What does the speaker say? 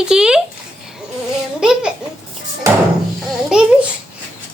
কি? Baby. Baby.